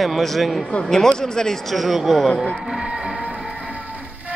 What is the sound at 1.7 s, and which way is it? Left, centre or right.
Speech, centre.